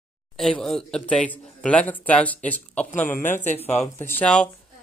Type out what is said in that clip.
Even een update. Blijf Lekker Thuis is opgenomen met mijn telefoon. Speciaal.